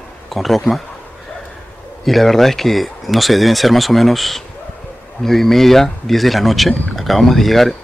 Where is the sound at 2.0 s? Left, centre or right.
Centre.